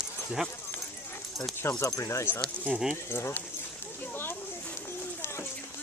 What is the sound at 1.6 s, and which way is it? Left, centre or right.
Speech, left.